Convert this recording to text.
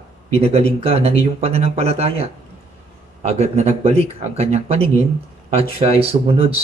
Pinagaling ka ng iyong pananampalataya." Agad na nagbalik ang kanyang paningin at siya ay sumunod.